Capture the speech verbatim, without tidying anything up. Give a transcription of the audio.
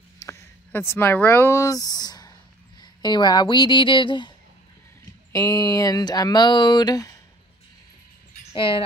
That's my rose. Anyway, I weed eated and I mowed and